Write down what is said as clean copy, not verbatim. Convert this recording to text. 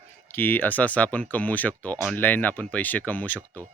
की असं असं आपण कमवू शकतो, ऑनलाईन आपण पैसे कमवू शकतो.